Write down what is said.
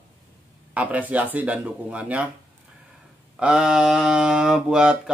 apresiasi dan dukungannya. Buat